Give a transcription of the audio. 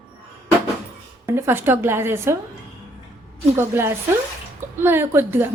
అంటే ఫస్ట్ ఒక గ్లాస్ వేసాం, ఇంకో గ్లాసు కొద్దిగా.